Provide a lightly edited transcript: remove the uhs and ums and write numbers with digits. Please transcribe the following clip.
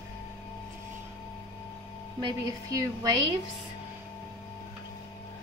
Maybe a few waves.